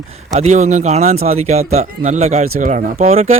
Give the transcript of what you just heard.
അധികം എങ്ങും കാണാൻ സാധിക്കാത്ത നല്ല കാഴ്ചകളാണ്. അപ്പോൾ അവരൊക്കെ.